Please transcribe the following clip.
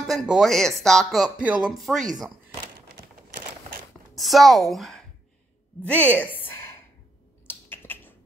Go ahead, stock up, peel them, freeze them. So this.